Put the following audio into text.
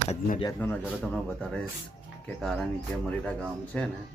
આજ નડિયાદનો નજારો તમને બતાડીશ કે કારા નીચે મરીડા ગામ છે ને.